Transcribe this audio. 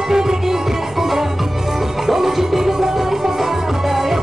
Vender quem quer comprar. Bolo de milho pra lá e pra cá. Eu